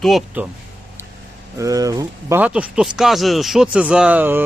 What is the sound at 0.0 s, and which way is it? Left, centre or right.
Speech, centre.